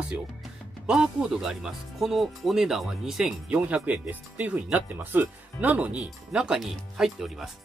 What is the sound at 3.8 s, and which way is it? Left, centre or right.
Speech, centre.